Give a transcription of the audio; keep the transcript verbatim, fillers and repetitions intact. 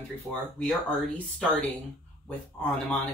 Three, four. We are already starting with onomatopoeia.